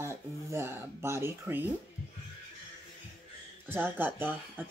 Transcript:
The body cream. So I got the, I